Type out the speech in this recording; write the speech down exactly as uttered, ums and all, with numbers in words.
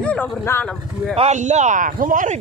Lo berenang gue. Alah, kemarin.